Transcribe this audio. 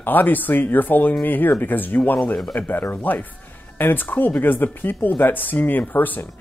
Obviously, you're following me here because you want to live a better life. And it's cool because the people that see me in person,